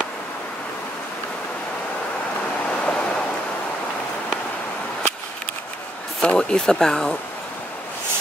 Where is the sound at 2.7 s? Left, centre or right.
Centre.